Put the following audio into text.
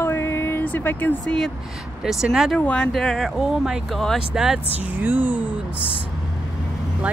If I can see it. There's another one there. Oh my gosh, that's huge.